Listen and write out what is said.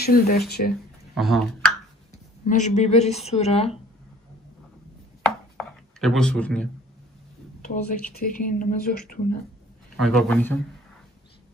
شل دەرچێ. ئەها. مەش بیبەری سوورە. ئێ بۆ سوور نییە؟ تۆزێکی تێکەین، ئەمە زۆر تونە. ئای با بۆنیکەم.